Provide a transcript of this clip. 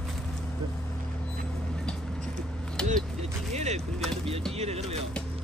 这比较敬业的，空间都比较敬业的，看到没有？